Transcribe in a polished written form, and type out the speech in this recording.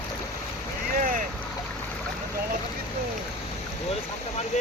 জল আছে কিন্তু।